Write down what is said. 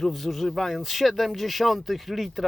zużywając 0,7 litra.